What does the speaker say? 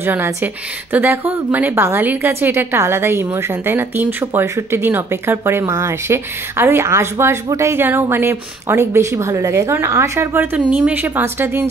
আছে। তো দেখো মানে বাঙালির কাছে এটা একটা আলাদা ইমোশন, তাই না? 365 দিন অপেক্ষার পরে মা আসে, আর ওই আসবো আসবোটাই যেন মানে অনেক বেশি ভালো লাগে, কারণ আসার পরে তো নিমেষে 5টা দিন।